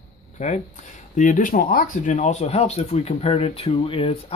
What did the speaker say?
Okay. The additional oxygen also helps if we compared it to its